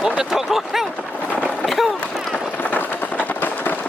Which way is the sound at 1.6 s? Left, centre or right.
Centre.